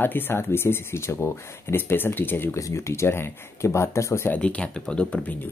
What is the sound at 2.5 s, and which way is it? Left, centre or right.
Speech, left.